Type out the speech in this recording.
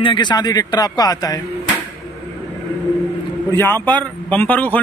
Engine के साथ ये ट्रैक्टर आपका आता है। और यहाँ पर बम्पर को खोलने।